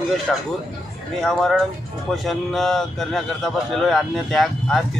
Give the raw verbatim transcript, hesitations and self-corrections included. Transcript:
मंगेश ठाकूर. मी आमरण उपोषण करण्याकरता बसलेलो आहे. अन्न त्याग आज.